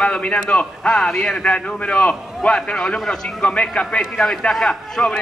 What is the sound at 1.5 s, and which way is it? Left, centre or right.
A man's voice, centre.